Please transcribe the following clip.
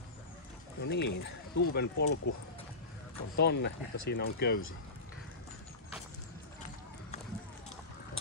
No niin, Tuuven polku on tonne, mutta siinä on köysi.